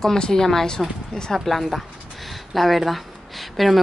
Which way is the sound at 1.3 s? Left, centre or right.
Centre.